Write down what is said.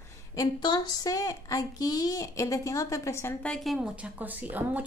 Entonces aquí el destino te presenta que hay muchas cositas,